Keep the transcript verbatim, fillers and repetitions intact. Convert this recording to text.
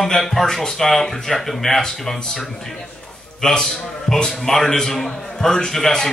That partial style project a mask of uncertainty. Thus, postmodernism, purged of essence,